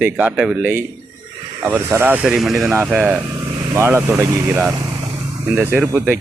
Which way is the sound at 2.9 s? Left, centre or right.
Centre.